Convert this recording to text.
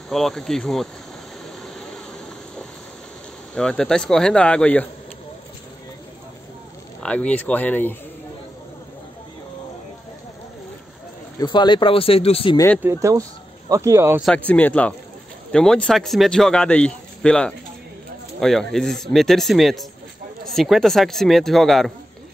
Coloca aqui junto. Ó, até tá escorrendo a água aí, ó. A aguinha escorrendo aí. Eu falei pra vocês do cimento, tem uns... Aqui, ó, o saco de cimento lá, ó. Tem um monte de saco de cimento jogado aí pela... Olha, ó, eles meteram cimento. 50 sacos de cimento jogaram.